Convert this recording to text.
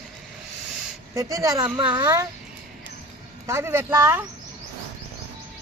పెట్టిందారా అమ్మ? కాఫీ పెట్టలా?